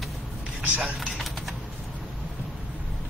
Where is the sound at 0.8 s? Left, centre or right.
Centre.